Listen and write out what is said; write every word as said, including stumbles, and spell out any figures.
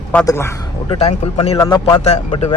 பார்த்துக்கலாம். விட்டு tank full பண்ணிடலாம் தான் பார்த்தேன். பட்.